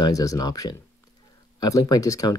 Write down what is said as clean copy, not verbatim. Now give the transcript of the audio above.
As an option. I've linked my discount